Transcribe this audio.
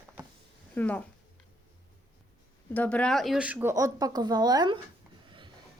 No. Dobra, już go odpakowałem.